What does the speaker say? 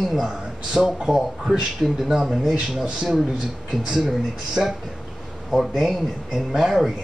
Mainline so-called Christian denomination are seriously considering accepting, ordaining, and marrying.